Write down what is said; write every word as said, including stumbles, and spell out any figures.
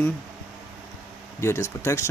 D O T S protection.